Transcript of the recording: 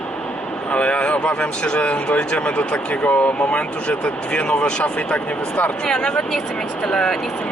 Ale ja obawiam się, że dojdziemy do takiego momentu, że te dwie nowe szafy i tak nie wystarczą. Nie, ja nawet nie chcę mieć tyle, nie chcę.